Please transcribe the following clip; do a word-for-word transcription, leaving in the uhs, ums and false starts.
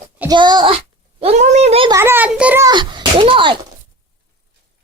저, 요놈이 왜 말을 안 들어? 요놈!